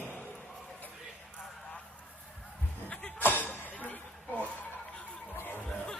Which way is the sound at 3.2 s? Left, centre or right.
Left.